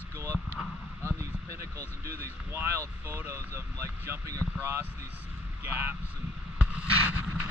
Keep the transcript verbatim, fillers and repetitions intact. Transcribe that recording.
Go up on these pinnacles and do these wild photos of them, like jumping across these gaps and.